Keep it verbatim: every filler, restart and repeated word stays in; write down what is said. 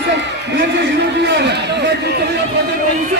Le Gino Dual va être victorieux en troisième position.